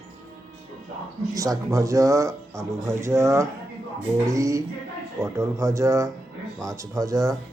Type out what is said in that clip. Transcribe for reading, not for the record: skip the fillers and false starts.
শাক ভাজা, আলু ভাজা, বড়ি, পটল ভাজা, মাছ ভাজা।